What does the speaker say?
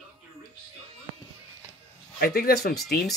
I think that's from Steam.